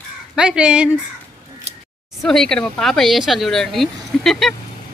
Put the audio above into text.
Bye friends. So ఇక్కడ మా పాప వేషాలు చూడండి.